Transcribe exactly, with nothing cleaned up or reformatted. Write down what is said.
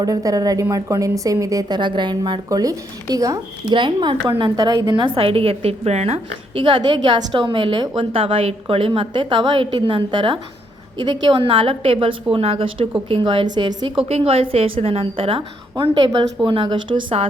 Powder ಥರ ready ಮಾಡ್ಕೊಂಡಿನಿ. Same ಇದೇ ಥರ ಗ್ರೈಂಡ್ ಮಾಡ್ಕೊಳ್ಳಿ. ಈಗ ಗ್ರೈಂಡ್ ಮಾಡ್ಕೊಂಡ ನಂತರ ಇದನ್ನು ಸೈಡಿಗೆ ಎತ್ತಿಟ್ಬಿಡೋಣ. ಈಗ ಅದೇ ಗ್ಯಾಸ್ ಸ್ಟವ್ ಮೇಲೆ ಒಂದು ತವಾ ಇಟ್ಕೊಳ್ಳಿ. ಮತ್ತು ತವಾ ಇಟ್ಟಿದ ನಂತರ ಇದಕ್ಕೆ ಒಂದು ನಾಲ್ಕು ಟೇಬಲ್ ಸ್ಪೂನ್ ಆಗಷ್ಟು ಕುಕ್ಕಿಂಗ್ ಆಯಿಲ್ ಸೇರಿಸಿ. ಕುಕ್ಕಿಂಗ್ ಆಯಿಲ್ ಸೇರಿಸಿದ ನಂತರ ಒಂದು ಟೇಬಲ್ ಸ್ಪೂನ್ ಆಗಷ್ಟು ಸಾಸಿವೆ.